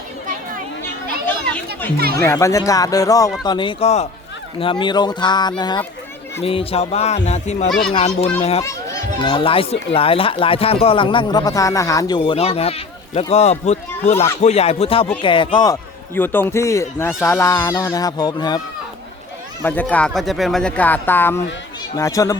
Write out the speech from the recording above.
เนี่ยบรรยากาศโดยรอบตอนนี้ก็นะครับมีโรงทานนะครับ มีชาวบ้านนะที่มาร่วมงานบุญนะครับ นะหลายท่านก็กำลังนั่งรับประทานอาหารอยู่เนาะนะครับ แล้วก็ผู้หลักผู้ใหญ่ผู้เฒ่าผู้แก่ก็อยู่ตรงที่นะศาลาเนาะนะครับผมนะครับ บรรยากาศก็จะเป็นบรรยากาศตามนะชน